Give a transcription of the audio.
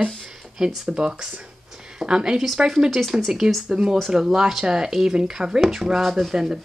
Hence the box. And if you spray from a distance, it gives the more sort of lighter, even coverage rather than the